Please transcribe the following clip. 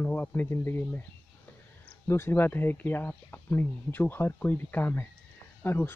हो अपनी ज़िंदगी में। दूसरी बात है कि आप अपनी जो हर कोई भी काम है और उस।